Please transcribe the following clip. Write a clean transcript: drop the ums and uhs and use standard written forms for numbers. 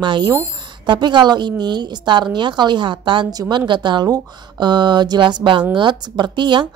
Mayung. Tapi kalau ini starnya kelihatan, cuman gak terlalu jelas banget seperti yang